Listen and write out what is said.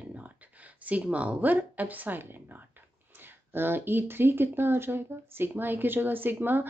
Naught, sigma over epsilon naught. E3 कितना आ जाएगा? Sigma ए की जगह सिग्मा।